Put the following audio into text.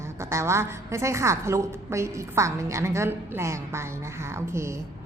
แต่ว่าไม่ใช่ขาดทะลุไปอีกฝั่งหนึ่งอันนั้นก็แรงไปนะคะ โอเค